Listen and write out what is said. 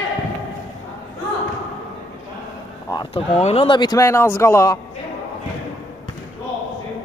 Artıq oyunun da bitməyinə az qala.